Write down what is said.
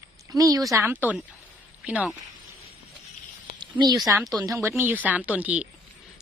มีอยู่สามต้น พี่น้อง มีอยู่สามต้นทั้งเบิดมีอยู่สามต้นที่